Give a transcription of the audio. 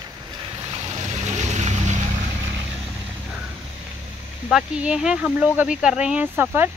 बाकी ये हैं, हम लोग अभी कर रहे हैं सफ़र।